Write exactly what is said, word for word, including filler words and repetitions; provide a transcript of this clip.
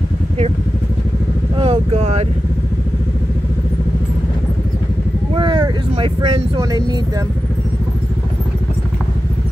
Here. Oh, God. Where is my friends when I need them?